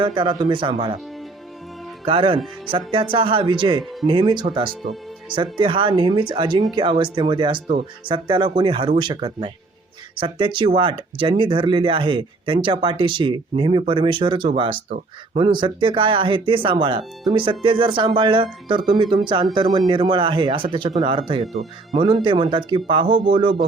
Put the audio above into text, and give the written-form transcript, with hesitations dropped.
त्याला तुम्ही सांभाळा, कारण सत्याचा हा विजय नेहमीच होत असतो. सत्य हा नेहमीच अजिंक्य अवस्थेमध्ये असतो. सत्याला कोणी हरवू शकत नाही. सत्याची वाट ज्यांनी धरलेली आहे त्यांच्या पाठीशी नेहमी परमेश्वरच उभा असतो. म्हणून सत्य काय आहे ते सांभाळा. तुम्ही सत्य जर सांभाळलं तर तुम्ही तुमचं अंतर्मन निर्मळ आहे असा त्याच्यातून अर्थ येतो. म्हणून ते म्हणतात की पाहो बोलो.